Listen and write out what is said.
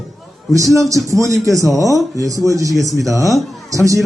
우리 신랑 측 부모님께서 예, 수고해 주시겠습니다. 잠시.